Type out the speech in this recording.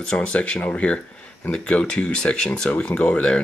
Its own section over here in the go-to section, so we can go over there.